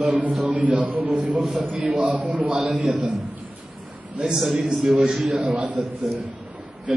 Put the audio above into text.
المطرانية، أقوله في غرفتي وأقوله علانية، ليس لي ازدواجية أو عدة.